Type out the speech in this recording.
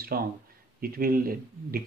Strong, it will.